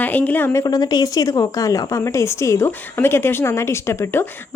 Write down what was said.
എങ്കിലും അമ്മയെ കൊണ്ടൊന്ന് ടേസ്റ്റ് ചെയ്ത് നോക്കാമല്ലോ. അപ്പോൾ അമ്മ ടേസ്റ്റ് ചെയ്തു. അമ്മയ്ക്ക് അത്യാവശ്യം നന്നായിട്ട് ഇഷ്ടപ്പെട്ടു. അപ്പോൾ